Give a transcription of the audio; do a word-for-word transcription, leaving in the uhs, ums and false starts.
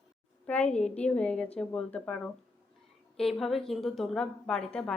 প্রায় রেডি হয়ে গেছে বলতে পারো। এইভাবে কিন্তু তোমরা বাড়িতে।